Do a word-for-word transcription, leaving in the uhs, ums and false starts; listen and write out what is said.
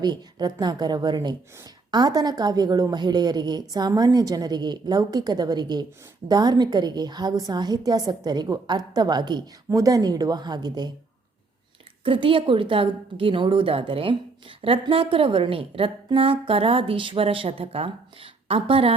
ರತ್ನಾಕರ ವರ್ಣಿ. ಆತನ ಕಾವ್ಯಗಳು ಮಹಿಳೆಯರಿಗೆ, ಸಾಮಾನ್ಯ ಜನರಿಗೆ, ಲೌಕಿಕದವರಿಗೆ, ಧಾರ್ಮಿಕರಿಗೆ ಹಾಗೂ ಸಾಹಿತ್ಯಾಸಕ್ತರಿಗೂ ಅರ್ಥವಾಗಿ ಮುದ ನೀಡುವ ಹಾಗಿದೆ. ಕೃತಿಯ ಕುರಿತಾಗಿ ನೋಡುವುದಾದರೆ, ರತ್ನಾಕರ ವರ್ಣಿ ರತ್ನಾಕರಾಧೀಶ್ವರ ಶತಕ, ಅಪರಾ.